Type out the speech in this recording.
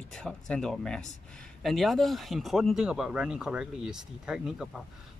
Center of mass. And the other important thing about running correctly is the technique about